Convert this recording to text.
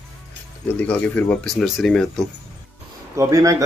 तो जल्दी खा के फिर वापस नर्सरी में आता हूँ। तो अभी मैं।